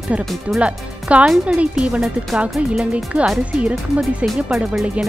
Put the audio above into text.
தெரிவித்துள்ளார். கால்நடை தீவனத்துக்காக இலங்கைக்கு அரிசி இறக்குமதி செய்யப்படவில்லை என